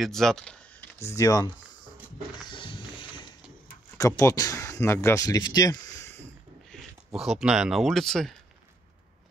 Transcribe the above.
Зад сделан. Капот на газ-лифте. Выхлопная на улице.